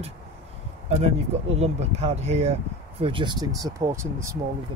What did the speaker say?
And then you've got the lumbar pad here for adjusting support in the small of the